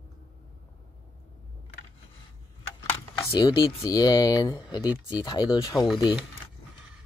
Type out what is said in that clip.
少啲字咧，佢啲字睇到粗啲。